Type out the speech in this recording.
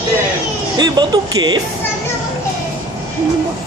Eh, Batu Caves?